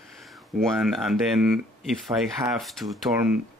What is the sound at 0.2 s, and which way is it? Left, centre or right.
Speech, centre.